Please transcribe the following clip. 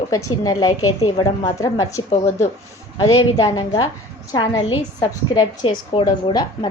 ఒక చిన్న లైక్ అయితే ఇవ్వడం మాత్రం మర్చిపోవద్దు. అదే విధానంగా ఛానల్ని సబ్స్క్రైబ్ చేసుకోవడం కూడా.